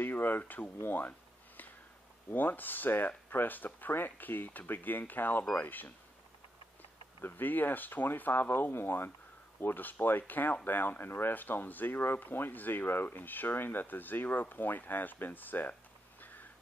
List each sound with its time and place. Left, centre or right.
0.0 s speech: left
2.3 s speech: left
7.2 s speech: left